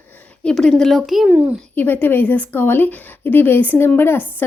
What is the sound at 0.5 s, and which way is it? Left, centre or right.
Speech, centre.